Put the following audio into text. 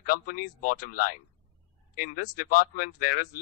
Company's bottom line. In this department there is